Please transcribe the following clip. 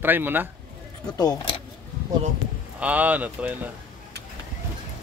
Try mo na? Ito. Ano? Ah, na-try na.